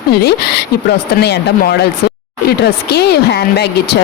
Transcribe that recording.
ఇది ఇప్పుడు వస్తున్నాయి అంట మోడల్స్. ఈ డ్రెస్కి హ్యాండ్ బ్యాగ్ ఇచ్చారు.